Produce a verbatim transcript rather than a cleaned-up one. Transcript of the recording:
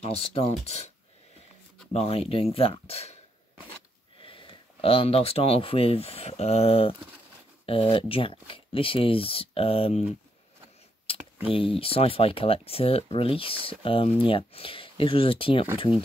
I'll start by doing that. And I'll start off with uh, uh, Jack. This is um, the Sci-Fi Collector release. Um, yeah, this was a team-up between